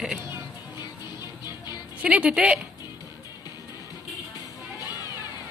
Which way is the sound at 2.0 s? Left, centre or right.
Centre.